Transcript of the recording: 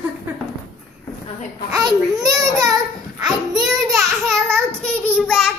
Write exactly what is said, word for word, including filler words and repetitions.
I knew those, I knew that Hello Kitty wrap.